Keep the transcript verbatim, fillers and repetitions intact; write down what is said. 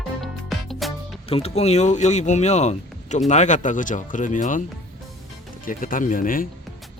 병뚜껑이 요, 여기 보면 좀 낡았다, 그죠? 그러면 깨끗한 면에.